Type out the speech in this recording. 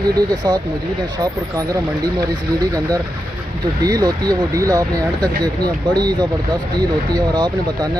Video के साथ मौजूद हैं शाहपुर कांजरा मंडी में और इस वीडियो के अंदर जो डील होती है वो डील आपने एंड तक देखनी है। बड़ी ज़बरदस्त डील होती है और आपने बताना।